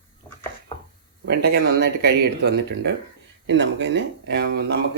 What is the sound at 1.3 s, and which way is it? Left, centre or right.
Speech, right.